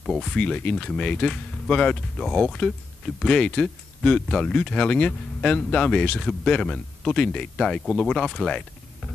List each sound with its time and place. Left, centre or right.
0.2 s speech: centre